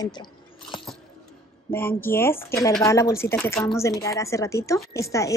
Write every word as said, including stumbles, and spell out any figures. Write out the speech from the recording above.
Vean, Guess, que le va la bolsita que acabamos de mirar hace ratito. Esta